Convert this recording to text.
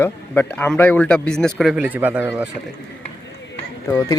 But আমরাই উল্টা business করে ফেলেছি বাদামের সাথে। তো।